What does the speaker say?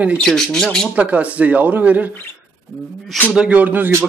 İçerisinde mutlaka size yavru verir. Şurada gördüğünüz gibi.